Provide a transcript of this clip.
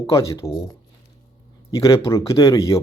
까지도 이 그래프를 그대로 이어.